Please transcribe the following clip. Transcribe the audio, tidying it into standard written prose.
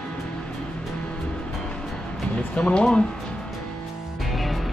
It's coming along.